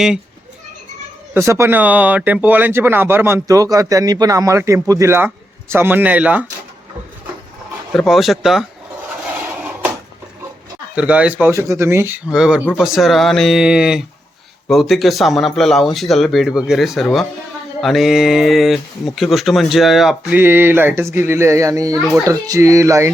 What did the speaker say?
तसं पण टेम्पोवाल्यांचे पण आभार मानतो का त्यांनी पण आम्हाला टेम्पो दिला सामान न्यायला. तर पाहू शकता, तर गाईस पाहू शकता तुम्ही, भरपूर पसारा आणि बहुतेक सामान आपला लावूनशी झालं, बेड वगैरे सर्व. आणि मुख्य गोष्ट म्हणजे आपली लाईटच गेलेली आहे आणि इन्व्हर्टरची लाईन.